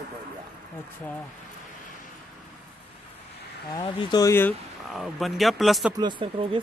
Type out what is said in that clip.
अच्छा हाँ, अभी तो ये बन गया, प्लस्तर करोगे।